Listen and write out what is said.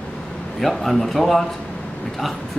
Ja, ein Motorrad mit 48.